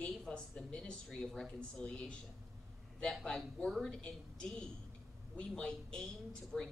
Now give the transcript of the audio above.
Gave us the ministry of reconciliation, that by word and deed we might aim to bring